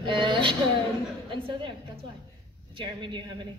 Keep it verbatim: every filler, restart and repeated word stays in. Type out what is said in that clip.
And, and so there, that's why. Jeremy, do you have anything?